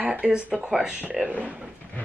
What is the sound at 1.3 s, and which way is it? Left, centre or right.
Speech, right.